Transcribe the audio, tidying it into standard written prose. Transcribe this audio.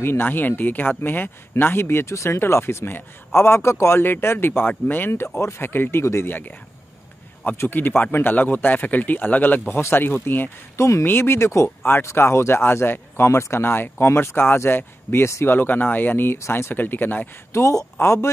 ना ही एनटीए के हाथ में है, ना ही BHU central office में है। अब आपका call letter department और फैकल्टी को दे दिया गया है। अब चूंकि डिपार्टमेंट अलग होता है, फैकल्टी अलग अलग बहुत सारी होती हैं, तो मे भी देखो आर्ट्स का हो जाए आ जाए, कॉमर्स का ना आए, कॉमर्स का आ जाए, बीएससी वालों का ना आए, यानी साइंस फैकल्टी का ना आए। तो अब